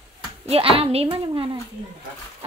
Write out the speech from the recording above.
យកអានេះមកខ្ញុំងានហើយ។